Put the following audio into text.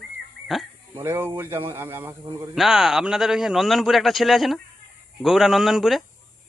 হ্যাঁ, মলয়বাবু বলছে আমাকে ফোন করেছে। না, আপনাদের ওই নন্দনপুরে একটা ছেলে আছে না, গৌরা নন্দনপুরে?